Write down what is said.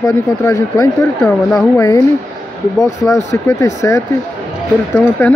Pode encontrar a gente lá em Toritama, na rua N, o box lá é o 57, Toritama, Pernambuco.